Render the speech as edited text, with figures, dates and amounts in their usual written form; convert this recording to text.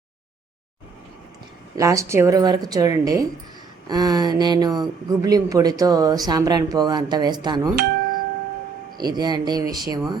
Last చివరి వరకు చూడండి. నేను గుబ్లిం పొడితో సాంబ్రాణి పొగ అంతా వేస్తాను. ఇదే అండి విషయము.